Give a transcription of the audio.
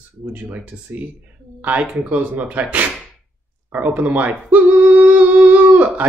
Would you like to see? I can close them up tight or open them wide. Woo! I